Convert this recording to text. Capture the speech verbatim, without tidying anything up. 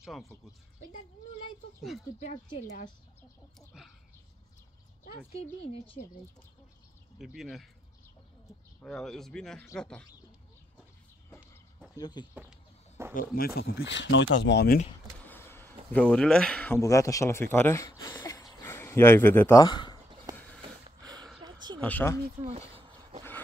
Ce am făcut? Păi dar nu le-ai făcut pe aceleași. Las că e bine, ce vrei? E bine. Aia, îs bine? Gata. E ok. Mai fac un pic. Nu uitați, mă, oameni. Găurile am băgat așa la fiecare. Ia-i vedeta. Așa. Trimis, mă?